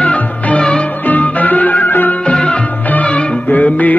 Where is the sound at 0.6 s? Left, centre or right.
Left.